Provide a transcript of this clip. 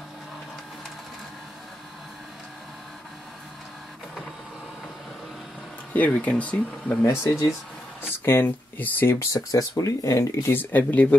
Here we can see the message is scan is saved successfully and it is available.